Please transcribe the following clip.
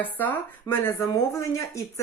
Краса, в мене замовлення, і це.